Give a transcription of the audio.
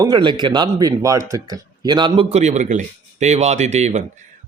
உங்களுக்கு என் அன்பின் வாழ்த்துக்கள். என் அன்புக்குரியவர்களே, தேவாதி தேவன்.